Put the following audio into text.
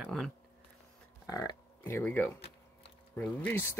That one. All right, here we go. Release.